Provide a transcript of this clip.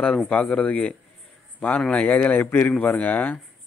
இருக்கும் பார்க்குறதுக்கு. பாருங்களேன் ஏரியாவில் எப்படி இருக்குன்னு பாருங்கள்.